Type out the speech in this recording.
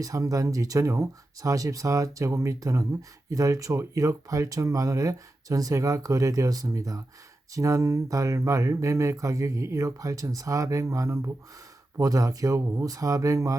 3단지 전용 44제곱미터는 이달 초 1억 8천만 원의 전세가 거래되었습니다. 지난달 말 매매 가격이 1억 8,400만 원보다 겨우 400만